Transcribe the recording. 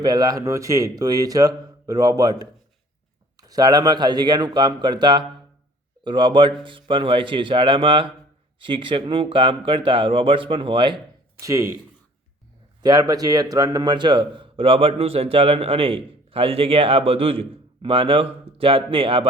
પહેલાંનો છે? તો એ છે રોબોટ. શાળામાં ખાલી જગ્યાનું કામ કરતા રોબોટ્સ પણ હોય છે. શાળામાં શિક્ષકનું કામ કરતા રોબોટ્સ પણ હોય છે. ત્યાર પછી અહીંયા 3 નંબર છે, રોબોટનું સંચાલન અને ખાલી જગ્યા આ બધું જ માનવ જાતને આભાર.